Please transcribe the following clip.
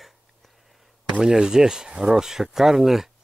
У меня здесь рост шикарный.